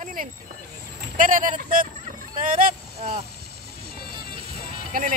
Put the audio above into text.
Kanilin. Teret. Teret. Oh. Kanilin.